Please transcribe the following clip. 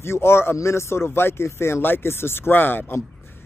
If you are a Minnesota Viking fan, like and subscribe. I'm